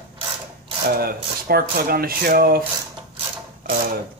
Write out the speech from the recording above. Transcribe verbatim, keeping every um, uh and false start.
Uh, a spark plug on the shelf, uh,